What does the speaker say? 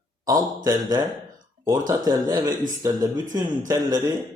Alt telde, orta telde ve üst telde bütün telleri.